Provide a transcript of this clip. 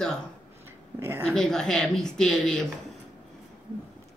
Stuff. Yeah. And they gonna have me standing there.